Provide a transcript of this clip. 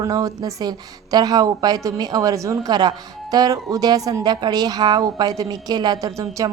होत नसेल तर हा उपाय तुम्ही आवर्जून करा. तर उद्या संध्याकाळी हा उपाय तुम्ही केला तर तुमच्या.